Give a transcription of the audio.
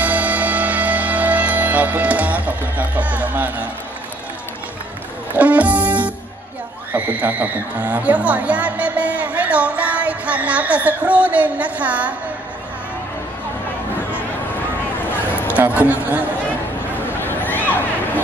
ขอบคุณครับขอบคุณครับขอบคุณมากๆนะ ขอบคุณครับขอบคุณครับ เดี๋ยวขออนุญาตแม่ๆให้น้องได้ทานน้ำกันสักครู่หนึ่งนะคะ ขอบคุณครับ